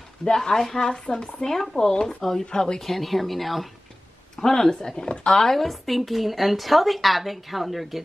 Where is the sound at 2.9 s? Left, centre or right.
Centre.